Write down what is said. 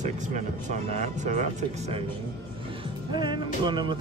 6 minutes on that, so that's exciting. And I'm going in with